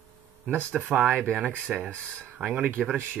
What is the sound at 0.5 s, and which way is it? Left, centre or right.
Speech, right.